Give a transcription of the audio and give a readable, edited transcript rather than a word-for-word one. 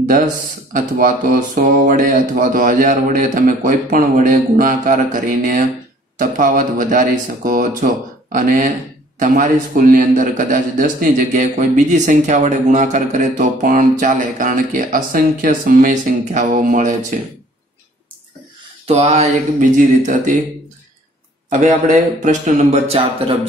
10 અથવા તો 100 વડે અથવા તો 1000 વડે, તમે કોઈ પણ વડે ગુણાકાર કરીને તફાવત વધારી શકો છો. અને તમારી સ્કૂલની અંદર કદાચ 10ની જગ્યાએ કોઈ બીજી સંખ્યા વડે ગુણાકાર કરે તો પણ ચાલે, કારણ કે અસંખ્ય સમય સંખ્યાઓ મળે છે. તો આ એક બીજી રીત હતી. હવે આપણે પ્રશ્ન નંબર 4 તરફ.